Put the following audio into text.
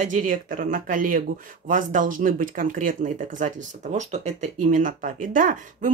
директора, на коллегу. У вас должны быть конкретные доказательства того, что это именно так. И да, вы